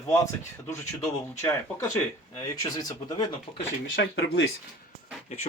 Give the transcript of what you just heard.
20 дуже чудово влучає. Покажи, якщо звідси буде видно, покажи мішень, приблизь. Якщо